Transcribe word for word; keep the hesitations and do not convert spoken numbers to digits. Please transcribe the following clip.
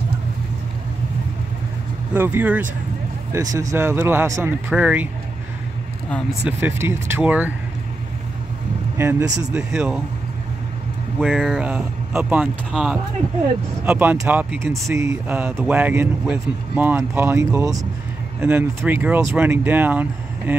Hello viewers, this is uh, Little House on the Prairie. Um, it's the fiftieth tour, and this is the hill where uh, up on top, up on top you can see uh, the wagon with Ma and Pa Ingalls, and then the three girls running down.